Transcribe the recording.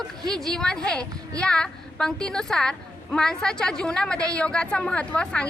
ही जीवन है या पंक्तीनुसार माणसाच्या जीवनामध्ये योगाचं महत्त्व सांगितलं.